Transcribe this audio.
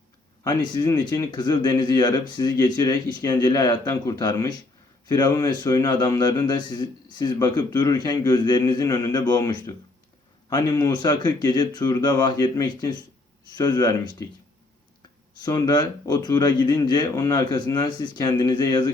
Hani sizin için Kızıldeniz'i yarıp sizi geçirerek işkenceli hayattan kurtarmış, Firavun ve soyunu adamlarını da siz bakıp dururken gözlerinizin önünde boğmuştuk. Hani Musa 40 gece Tur'da vahyetmek için söz vermiştik. Sonra o Tur'a gidince onun arkasından siz kendinize yazık.